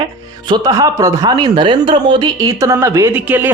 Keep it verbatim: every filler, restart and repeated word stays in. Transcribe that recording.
ಸ್ವತಃ ಪ್ರಧಾನಿ ನರೇಂದ್ರ ಮೋದಿ ಈತನನ್ನ ವೇದಿಕೆಯಲ್ಲಿ.